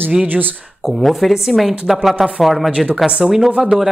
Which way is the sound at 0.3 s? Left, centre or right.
Right.